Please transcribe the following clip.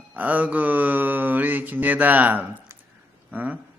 아이고, 우리 김예담, 어?